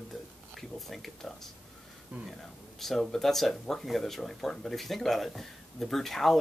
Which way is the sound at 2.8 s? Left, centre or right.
Centre.